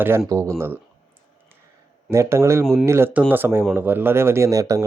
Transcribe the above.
വരാൻ പോകുന്നത്. നേട്ടങ്ങളിൽ മുന്നിലെത്തുന്ന സമയമാണ്. വളരെ വലിയ നേട്ടങ്ങൾ.